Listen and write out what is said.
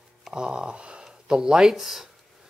The lights.